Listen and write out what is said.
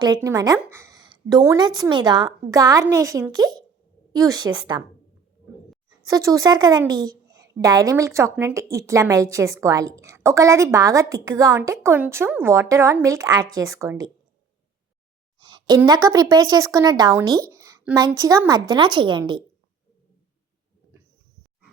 చాక్లెట్ని మనం డోనట్స్ మీద గార్నిషింగ్కి యూజ్ చేస్తాం. సో చూసారు కదండి, dairy milk chocolate ఇట్లా మెల్ట్ చేసుకోవాలి. ఒకవేళ అది బాగా థిక్గా ఉంటే కొంచెం water are milk add చేసుకోండి. ఇందాక ప్రిపేర్ చేసుకున్న డౌని మంచిగా మద్దన చేయండి.